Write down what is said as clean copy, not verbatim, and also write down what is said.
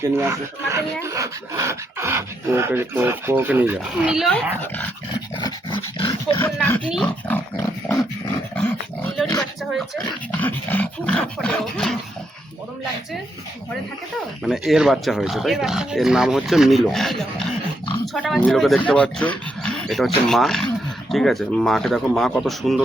কে নিয়ে আসো। মাকে নিয়ে আয়। কোকে নিয়ে যাও। মিলো, কোকোর নাতনি, মিলোরই বাচ্চা হয়েছে। খুব ছটফটে ও, হ্যাঁ, গরম লাগছে, ঘরে থাকে তো। মানে এর বাচ্চা হয়েছে, তাই তো? এর বাচ্চা। এর নাম হচ্ছে মিলো। মিলো, ছটা বাচ্চা মিলোকে দেখতে পাচ্ছ, এটা হচ্ছে মা, ঠিক আছে? মাকে দেখো, মা কত সুন্দর।